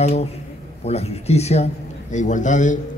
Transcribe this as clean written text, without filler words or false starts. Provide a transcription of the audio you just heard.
Pola xusticia e igualdade.